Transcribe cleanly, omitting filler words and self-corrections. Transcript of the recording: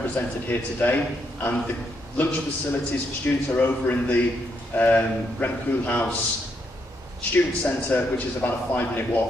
Represented here today, and the lunch facilities for students are over in the Rem Koolhaas Student Centre, which is about a 5-minute walk.